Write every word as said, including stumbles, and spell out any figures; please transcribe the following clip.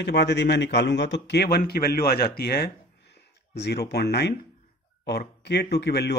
के बाद यदि मैं निकालूंगा तो के वन की वैल्यू आ जाती है zero point nine और के टू की वैल्यू।